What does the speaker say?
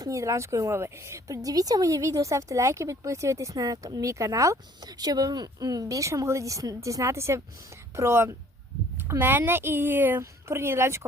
Нідерландської мови. Дивіться моє відео, ставте лайки, підписуйтесь на мій канал, щоб ви більше могли дізнатися про мене і про нідерландську.